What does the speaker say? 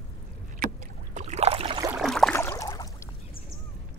(no speech)